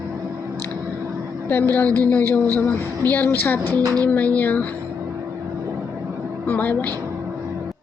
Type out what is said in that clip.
Ben biraz dinleneceğim o zaman. Bir yarım saat dinleneyim ben ya. Bay bay.